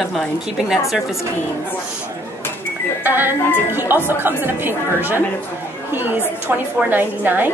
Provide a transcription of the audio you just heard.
Of mine, keeping that surface clean. And he also comes in a pink version. He's $24.99.